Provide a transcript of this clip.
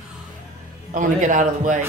I want to get out of the way.